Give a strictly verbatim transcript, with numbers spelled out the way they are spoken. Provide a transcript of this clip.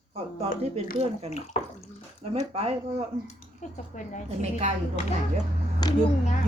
ตอนที่เป็นเพื่อนกันอะเราไม่ไปเพราะว่า ก็จะเป็นอะไร แต่อเมริกาอยู่ตรงไหนอะ ที่ยุ่งยาก